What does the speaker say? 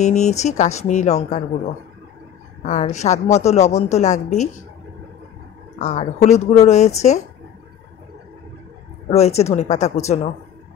নিয়ে নিয়েছি কাশ্মীরি লঙ্কার গুঁড়ো, আর স্বাদ মতো লবণ তো লাগবেই, আর হলুদ গুঁড়ো রয়েছে, রয়েছে ধনেপাতা কুচোনো।